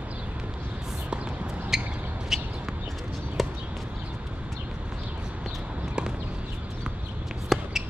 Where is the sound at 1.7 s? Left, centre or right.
Centre.